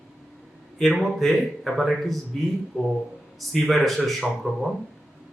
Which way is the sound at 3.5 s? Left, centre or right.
Centre.